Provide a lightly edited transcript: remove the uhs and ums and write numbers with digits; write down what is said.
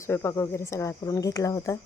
स्वयंपाक वगैरे सगळा करून घेतला होता.